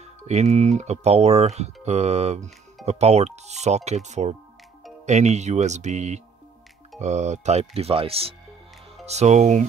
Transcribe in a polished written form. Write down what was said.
in a powered socket for any USB type device. So.